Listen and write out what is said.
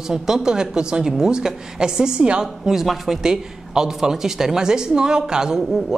Tanta reprodução de música, é essencial um smartphone ter alto-falante estéreo, mas esse não é o caso.